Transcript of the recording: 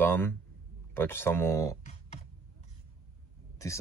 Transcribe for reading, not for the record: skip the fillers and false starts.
Dan pač samo.